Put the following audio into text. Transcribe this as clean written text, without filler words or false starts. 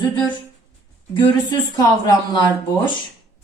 Görüsüz kavramlar boş.